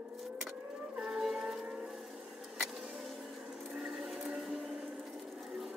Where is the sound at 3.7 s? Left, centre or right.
Centre.